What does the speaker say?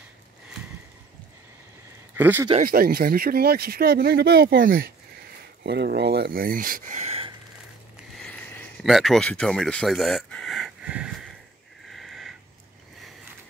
So this is Danny Staten saying be sure to like, subscribe, and ring the bell for me. Whatever all that means. Matt Troisi told me to say that.